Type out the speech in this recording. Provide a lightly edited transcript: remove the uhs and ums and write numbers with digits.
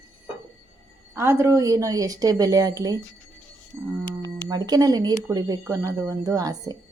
ಆದರೂ ಏನೋ ಎಷ್ಟೇ ಬೆಲೆ ಆಗಲಿ, ಮಡಿಕೆನಲ್ಲಿ ನೀರು ಕುಡಿಬೇಕು ಅನ್ನೋದು ಒಂದು ಆಸೆ.